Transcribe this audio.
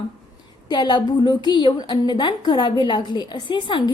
त्याला भूलोकी येऊन अन्नदान करावे लागले असे सांगितले.